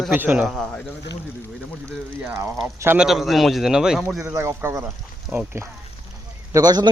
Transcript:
পিছনে। হ্যাঁ, এটা মধ্যে মসজিদ হইবো, এটা মসজিদের ইয়া সামনেটা মসজিদে না ভাই? হ্যাঁ, মসজিদের জায়গা অফ করা। ওকে, এটা কয় শতাংশ?